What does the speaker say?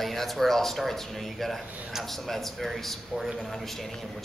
That's where it all starts. You gotta have somebody that's very supportive and understanding of what